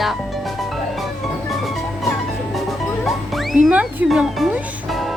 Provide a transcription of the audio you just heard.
Bilmem kim yapmış.